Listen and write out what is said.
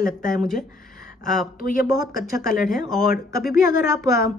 लगता है मुझे। तो ये बहुत अच्छा कलर है। और कभी भी अगर आप